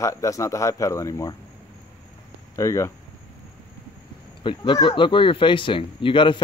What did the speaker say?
That's not the high pedal anymore. There you go. But look where you're facing. You got to